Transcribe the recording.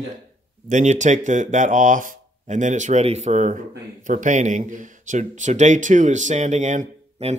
Then you take that off, and then it's ready for painting. Yeah. So day two is sanding and